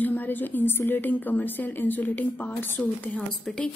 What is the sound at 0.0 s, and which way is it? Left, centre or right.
A woman's voice, left.